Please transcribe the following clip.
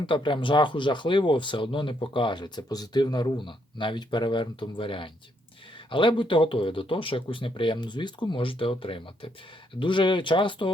Прям жаху жахливого все одно не покаже. Це позитивна руна, навіть в перевернутому варіанті. Але будьте готові до того, що якусь неприємну звістку можете отримати. Дуже часто.